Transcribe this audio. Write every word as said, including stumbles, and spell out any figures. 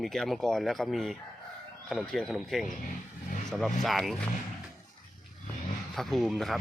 มีแก้วมังกรแล้วก็มี ขนมเทียนขนมเข่ง สำหรับศาล พระภูมินะครับ